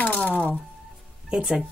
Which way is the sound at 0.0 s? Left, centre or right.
Left.